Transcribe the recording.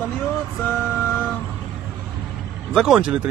Льется. Закончили.